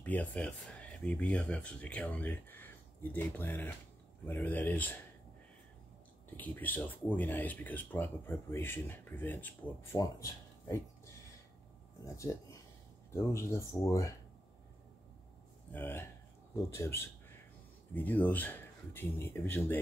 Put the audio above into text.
BFF. Be BFFs with your calendar, your day planner, whatever that is, to keep yourself organized, because proper preparation prevents poor performance, right? And that's it. Those are the four little tips. If you do those routinely every single day,